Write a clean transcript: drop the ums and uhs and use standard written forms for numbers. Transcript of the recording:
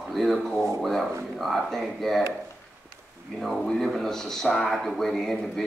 Political or whatever, you know. I think that, you know, we live in a society where the individual